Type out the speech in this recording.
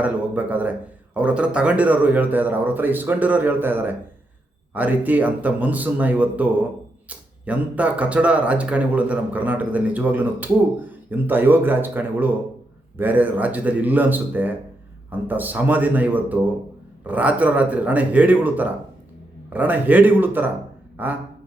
ಕಾರಲ್ಲಿ ಹೋಗ್ಬೇಕಾದ್ರೆ ಅವ್ರ ಹತ್ರ ತಗೊಂಡಿರೋರು ಹೇಳ್ತಾ ಇದ್ದಾರೆ, ಅವ್ರ ಹತ್ರ ಇಸ್ಕೊಂಡಿರೋರು ಹೇಳ್ತಾ ಇದ್ದಾರೆ. ಆ ರೀತಿ ಅಂಥ ಮನಸ್ಸನ್ನು ಇವತ್ತು ಎಂಥ ಕಚಡ ರಾಜಕಾರಣಿಗಳು ಅಂದರೆ ನಮ್ಮ ಕರ್ನಾಟಕದಲ್ಲಿ ನಿಜವಾಗ್ಲೂ ಥೂ, ಇಂಥ ಅಯೋಗ್ಯ ರಾಜಕಾರಣಿಗಳು ಬೇರೆ ರಾಜ್ಯದಲ್ಲಿ ಇಲ್ಲ ಅನಿಸುತ್ತೆ. ಅಂಥ ಸಮಾಧಿನ ಇವತ್ತು ರಾತ್ರಿ ರಾತ್ರಿ ರಣ ಹೇಡಿಗಳು ಥರ.